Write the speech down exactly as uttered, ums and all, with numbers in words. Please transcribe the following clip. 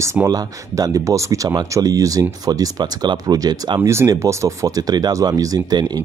Smaller than the bust which I'm actually using for this particular project. I'm using a bust of forty-three, that's why I'm using ten inches.